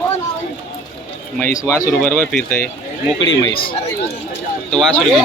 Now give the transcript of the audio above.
म्हैस वासरू बरोबर फिरतंय, मोकळी म्हैस, फक्त वासरू घेऊन.